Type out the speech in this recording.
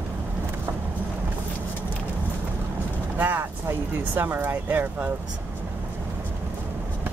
That's how you do summer right there, folks.